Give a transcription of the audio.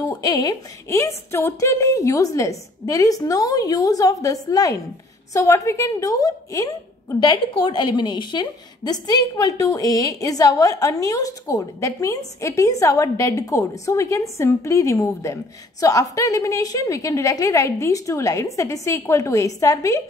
To A is totally useless. There is no use of this line. So what we can do in dead code elimination, this C equal to A is our unused code. That means it is our dead code. So we can simply remove them. So after elimination, we can directly write these two lines, that is C equal to A star B.